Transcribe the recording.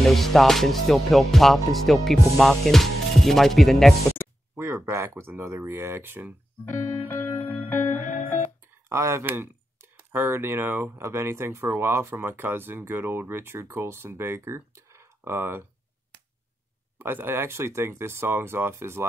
No stopping, still pill popping, still people mocking. You might be the next. We are back with another reaction. I haven't heard, you know, of anything for a while from my cousin, good old Richard Colson Baker. I actually think this song's off his